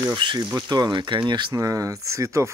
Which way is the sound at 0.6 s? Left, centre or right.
Right.